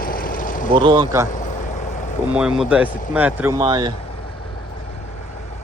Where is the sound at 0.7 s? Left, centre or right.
Centre.